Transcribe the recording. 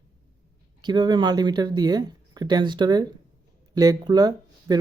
কিভাবে মাল্টিমিটার দিয়ে ট্রানজিস্টরের লেগগুলো বের।